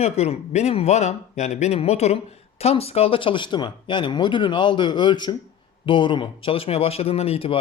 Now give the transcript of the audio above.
Yapıyorum. Benim vanam, yani benim motorum tam skalda çalıştı mı? Yani modülün aldığı ölçüm doğru mu? Çalışmaya başladığından itibaren.